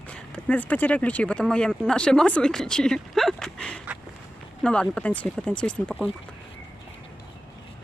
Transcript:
Так не потеряй ключі, бо там моє наше масло і ключі. Ну ладно, потанцюй, потанцюй з тим пакунком.